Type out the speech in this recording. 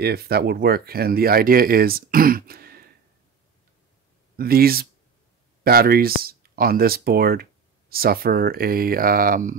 if that would work. And the idea is these batteries on this board suffer a